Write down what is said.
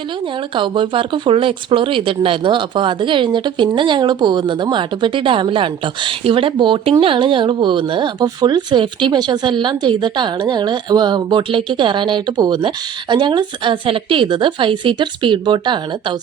ഞങ്ങൾ cowboy park full explore ചെയ്തിട്ടുണ്ടായിരുന്നു. അപ്പോൾ അത് കഴിഞ്ഞിട്ട് പിന്നെ ഞങ്ങൾ പോകുന്നത് മാട്ടുപ്പെട്ടി ഡാമിലാണ് കേട്ടോ. ഇവിടെ ബോട്ടിങ്ങിനാണ് ഞങ്ങൾ പോകുന്നത്. അപ്പോൾ full safety measures എല്ലാം ചെയ്തിട്ടാണ് ഞങ്ങൾ ബോട്ടിലേക്ക് കയറാനായിട്ട് പോകുന്നത്. ഞങ്ങൾ സെലക്ട് ചെയ്തത് 5 സീറ്റർ സ്പീഡ് ബോട്ടാണ്.